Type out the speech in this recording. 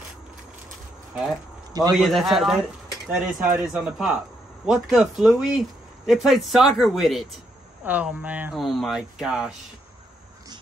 Hat? Oh yeah, that's how that is how it is on the pop. What the fluey? They played soccer with it. Oh man. Oh my gosh.